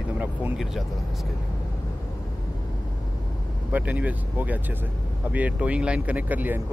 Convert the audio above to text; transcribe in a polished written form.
तो मेरा फ़ोन गिर जाता था इसके लिए। बट एनीवेज हो गया अच्छे से। अब ये towing line connect कर लिया इनको।